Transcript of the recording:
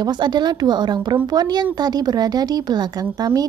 Tewas adalah dua orang perempuan yang tadi berada di belakang Tami.